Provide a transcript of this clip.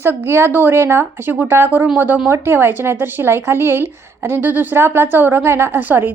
सगळ्या दोरे ना अशी गुटाळा करून मधोमध ठेवायची, नाहीतर शिलाई खाली येईल. आणि जो दुसरा आपला चौरंग आहे ना, सॉरी.